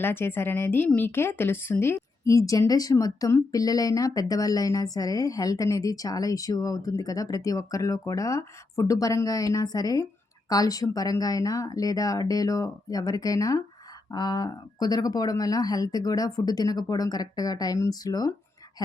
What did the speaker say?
ఎలా చేశారనేది మీకే తెలుస్తుంది. ఈ జనరేషన్ మొత్తం పిల్లలైనా, పెద్దవాళ్ళైనా సరే హెల్త్ అనేది చాలా ఇష్యూ అవుతుంది కదా! ప్రతి ఒక్కరిలో కూడా ఫుడ్ పరంగా అయినా సరే, కాలుష్యం పరంగా అయినా, లేదా డేలో ఎవరికైనా కుదరకపోవడం వల్ల హెల్త్ కూడా ఫుడ్ తినకపోవడం కరెక్ట్గా టైమింగ్స్లో.